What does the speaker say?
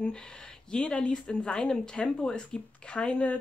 Jeder liest in seinem Tempo, es gibt keine